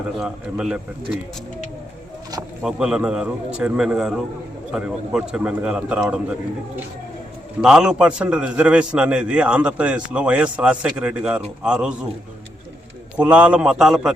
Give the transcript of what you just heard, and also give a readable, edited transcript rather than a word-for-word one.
విధంగా ఎమ్మెల్యే అభ్యర్థి మక్బుల్ అన్న గారు, చైర్మన్ గారు, మరి వక్ఫ్ బోర్డు చైర్మన్ గారు అంతా రావడం జరిగింది. 4% రిజర్వేషన్ అనేది ఆంధ్రప్రదేశ్లో వైఎస్ రాజశేఖర రెడ్డి గారు ఆ రోజు కులాల మతాల.